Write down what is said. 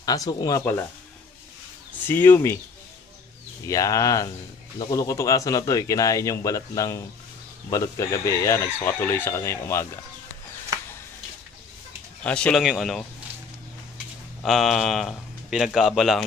Aso ko nga pala, si Yumi. Yan. Loko-loko tong aso na to eh. Kinain yung balat ng balot kagabi. Yan, nagsuka tuloy siya ngayong umaga. Siya lang yung ano, pinagkaabalahan.